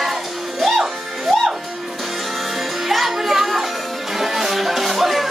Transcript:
Woo! Woo! Yeah, banana!